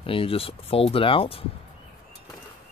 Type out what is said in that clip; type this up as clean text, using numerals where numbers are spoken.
And you just fold it out.